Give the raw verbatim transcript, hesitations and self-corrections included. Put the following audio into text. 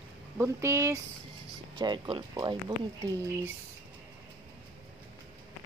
Buntis. Si Charcoal po ay buntis.